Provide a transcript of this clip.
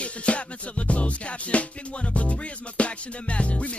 Entrapments of the closed caption. Being 1 over 3 is my fraction. Imagine. We